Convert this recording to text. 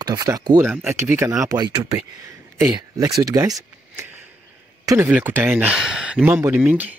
Kutafuta kura, akifika na hapo aitupe. Let's wait guys, tuone vile kutaenda. Ni mambo ni mingi.